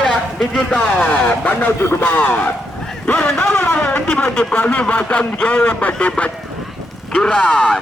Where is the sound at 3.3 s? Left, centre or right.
Left; by 7.8 s centre.